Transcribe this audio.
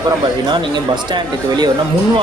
அப்புறம் பார்த்தீங்கன்னா நீங்கள் பஸ் ஸ்டாண்டுக்கு வெளியே வரணும். முன்.